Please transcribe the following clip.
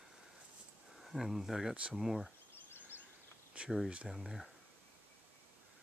And I got some more cherries down there.